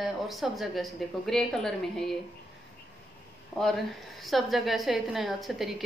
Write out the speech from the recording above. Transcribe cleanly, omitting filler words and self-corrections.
और सब जगह से देखो ग्रे कलर में है ये, और सब जगह से इतने अच्छे तरीके।